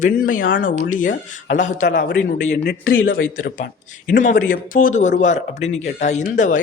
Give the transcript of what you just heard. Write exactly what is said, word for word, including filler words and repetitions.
வெண்மையான ஒளியை அல்லாஹு தாலா அவரினுடைய நெற்றியில வைத்திருப்பான். இன்னும் அவர் எப்போது வருவார் அப்படின்னு கேட்டால், எந்த வய